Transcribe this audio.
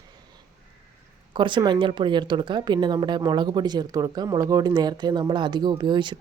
കുറച്ച് മഞ്ഞൾപ്പൊടി ചേർത്ത് കൊടുക്കുക. പിന്നെ നമ്മുടെ മുളക് പൊടി ചേർത്ത് കൊടുക്കുക. മുളക് പൊടി നേരത്തെ നമ്മൾ അധികം ഉപയോഗിച്ചിട്ടുണ്ട്.